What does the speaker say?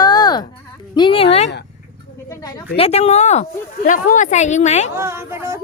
อ นี่นี่เฮ้ย ยายแตงโมเราคั่วใส่อีกไหม